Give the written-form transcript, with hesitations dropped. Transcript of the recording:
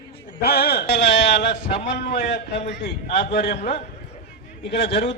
దేవాలయాల సమన్వయ కమిటీ ఆధ్వర్యంలో ఇక్కడ జరుగుతున్న.